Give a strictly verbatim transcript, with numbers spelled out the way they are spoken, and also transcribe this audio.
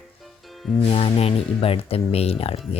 ഞാനാണ് ഇവിടുത്തെ മെയിൻ ആൾ.